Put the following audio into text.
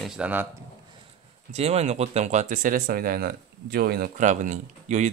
選手だなっていう。J1 に残ってもこうやってセレッソみたいな上位のクラブに余裕。